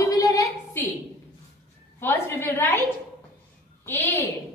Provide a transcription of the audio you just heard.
We will arrange? See. First we will write A.